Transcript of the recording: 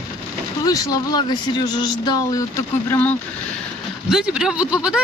Вышла, благо Сережа ждал, и вот такой прямо, знаете, прям вот попадаешь.